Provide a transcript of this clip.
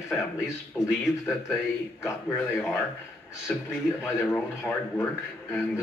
Families believe that they got where they are simply by their own hard work and